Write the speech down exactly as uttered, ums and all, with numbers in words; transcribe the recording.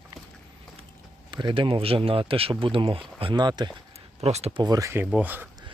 Перейдемо вже на те, що будемо гнати просто поверхи, бо